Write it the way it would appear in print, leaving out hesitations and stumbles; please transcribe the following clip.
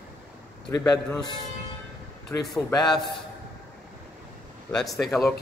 3 bedrooms, 3 full bath. Let's take a look.